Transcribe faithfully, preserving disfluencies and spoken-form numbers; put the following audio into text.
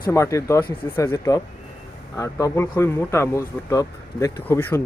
মাটির দশ ইঞ্চি সাইজের টব, আর টবগুলো খুবই মোটা মজবুত টব, দেখতে খুবই সুন্দর।